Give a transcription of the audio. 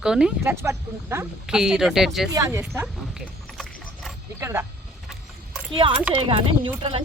కొని clutch పట్టుకుంటున్నా. Key rotate చేసి. Key on చేస్తా. ఓకే. ఇక్కడ కీ ఆన్ చేయగానే న్యూట్రల్ అని.